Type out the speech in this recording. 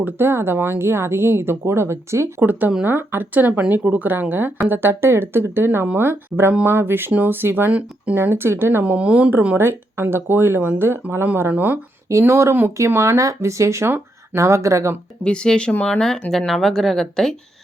கொடுத்து அதை வாங்கி அதையும் இது கூட வச்சு கொடுத்தோம்னா அர்ச்சனை பண்ணி கொடுக்குறாங்க. அந்த தட்டை எடுத்துக்கிட்டு நம்ம பிரம்மா, விஷ்ணு, சிவன் நினச்சிக்கிட்டு நம்ம 3 முறை அந்த கோயிலை வந்து வலம் வரணும். இன்னொரு முக்கியமான விசேஷம் நவக்கிரகம். விசேஷமான இந்த நவக்கிரகத்தை.